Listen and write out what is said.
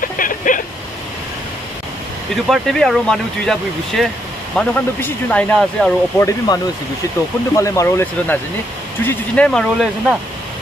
Etu part te bi aro manu duita buhi buise. Manu khan toh bishi jun aina ase aro opor te bi manu ase koise. To kuntu phale maribole ase toh najane. Chuchi chuchi nai maribole ase na.